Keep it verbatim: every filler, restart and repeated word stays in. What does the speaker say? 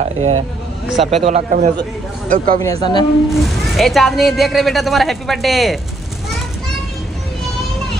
ये सफेद वाला कॉम्बिनेशन कॉम्बिनेशन है। ए चांदनी देख रहे बेटा तुम्हारा हैप्पी बर्थडे।